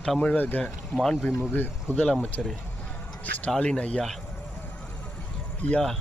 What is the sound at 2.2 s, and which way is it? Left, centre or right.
Speech, left.